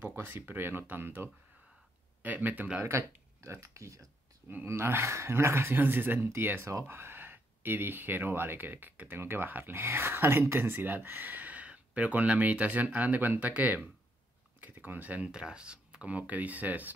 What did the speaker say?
Poco así, pero ya no tanto. Me temblaba el cachete. Aquí, en una ocasión sí sentí eso y dije: "No, vale, que tengo que bajarle a la intensidad". Pero con la meditación, hagan de cuenta que te concentras, como que dices,